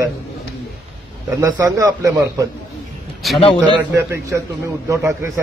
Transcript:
त्यांना सांगा आपल्या मार्फत, इथं लढण्यापेक्षा तुम्ही उद्धव ठाकरे.